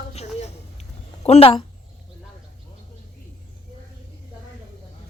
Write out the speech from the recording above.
কোনটা?